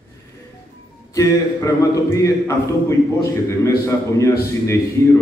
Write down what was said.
Και πραγματοποιεί αυτό που υπόσχεται μέσα από μια συνεχή.